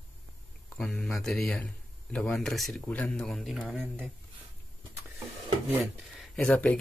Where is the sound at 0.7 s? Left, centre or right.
Centre.